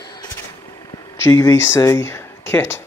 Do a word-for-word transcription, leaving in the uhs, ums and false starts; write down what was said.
G V C kit.